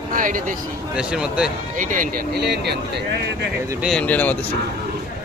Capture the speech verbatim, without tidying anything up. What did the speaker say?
হ্যাঁ, এটা দেশি। দেশের মধ্যে। এইটা ইন্ডিয়ান, এটা ইন্ডিয়ান দুটাই। এই দুটোই ইন্ডিয়ানের মধ্যে ছিল।